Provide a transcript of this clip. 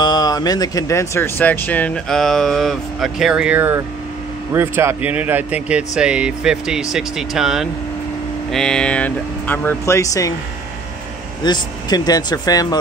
I'm in the condenser section of a Carriere rooftop unit. I think it's a 50, 60 ton, and I'm replacing this condenser fan motor.